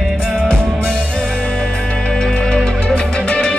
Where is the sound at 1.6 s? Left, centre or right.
Centre.